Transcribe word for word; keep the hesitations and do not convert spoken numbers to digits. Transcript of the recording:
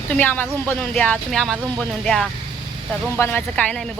तुम्ही आम्हाला रूम बनवून द्या, तुम्ही आम्हाला रूम बनवून द्या. तर रूम बनवायचं काय नाही, मी.